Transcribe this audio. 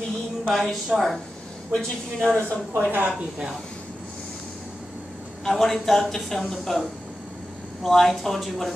Eaten by a shark, which if you notice I'm quite happy about. I wanted Doug to film the boat. Well, I told you what it